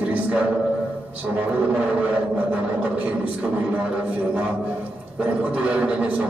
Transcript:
Ingiriiska. Soomaalida mar walba, maadaama qabkeenu iska weynaa oo fiicnaa, waxaynu ku dadaalanay inay.